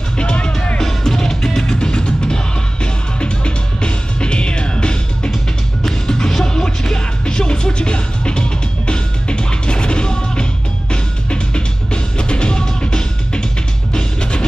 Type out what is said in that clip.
Yeah. Show me what you got. Show us what you got.